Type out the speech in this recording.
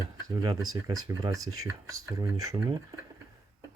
З'являтися якась вібрація чи сторонні шуми.